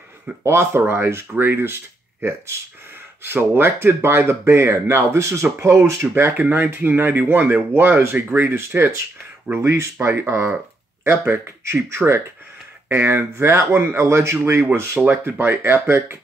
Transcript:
Authorized Greatest Hits. Selected by the band. Now, this is opposed to back in 1991, there was a Greatest Hits released by Epic, Cheap Trick, and that one allegedly was selected by Epic.